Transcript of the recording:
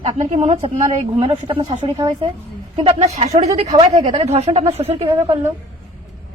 আপনার কি মনে হচ্ছে আপনার এই ঘুমের ওষুধ আপনার শাশুড়ি খাওয়াইছে? কিন্তু আপনার শাশুড়ি যদি খাওয়াই থাকে, তাহলে ধর্ষণটা আপনার শ্বশুর কিভাবে করলো?